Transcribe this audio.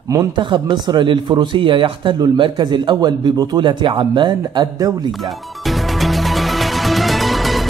منتخب مصر للفروسية يحتل المركز الأول ببطولة عمان الدولية.